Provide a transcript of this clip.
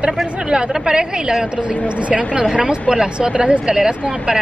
Otra persona, la otra pareja y la otros nos dijeron que nos bajáramos por las otras escaleras como para